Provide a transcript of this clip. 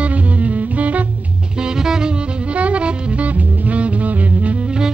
(no speech)